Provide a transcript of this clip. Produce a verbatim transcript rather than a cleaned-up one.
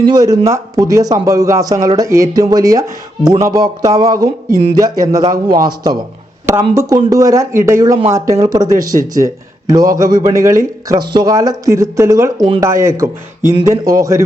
വരുന്ന പുതിയ സംഭവവികാസങ്ങളുടെ ഏറ്റവും വലിയ ഗുണഭോക്താവാകും ഇന്ത്യ എന്നതാകും വാസ്തവം. ട്രംപ് കൊണ്ടുവരാൻ ഇടയുള്ള മാറ്റങ്ങൾ പ്രതീക്ഷിച്ച് ലോകവിപണികളിൽ ഹ്രസ്വകാല തിരുത്തലുകൾ ഉണ്ടായേക്കും. ഇന്ത്യൻ ഓഹരി.